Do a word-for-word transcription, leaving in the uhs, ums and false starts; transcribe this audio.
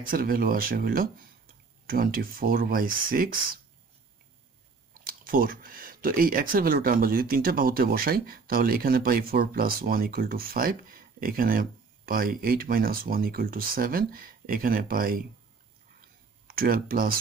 এক্সের ভ্যালু আসে হলো twenty four by six four. তো এই এক্সের ভ্যালুটা আমরা যদি তিনটা বাহুতে বসাই, তাহলে এখানে পাই four plus one equal to five, এখানে পাই eight minus one equal to seven, এখানে পাই টুয়েলভ প্লাস।